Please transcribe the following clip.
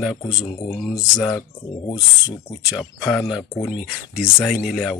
Kuzungumza kuhusu kuchapana kuni design ile ya.